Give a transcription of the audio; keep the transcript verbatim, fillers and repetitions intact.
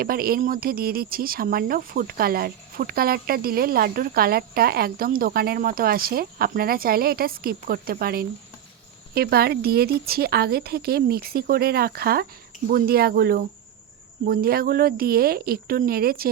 এবার এর মধ্যে দিয়ে দিচ্ছি সামান্য food colour. Food কালারটা দিলে লাড্ডুর কালারটা একদম দোকানের মতো আসে। আপনারা চাইলে এটা স্কিপ করতে পারেন। এবার দিয়ে দিচ্ছি আগে থেকে মিক্সি করে রাখা বুন্দিয়াগুলো। বুন্দিয়াগুলো দিয়ে একটু নেড়ে।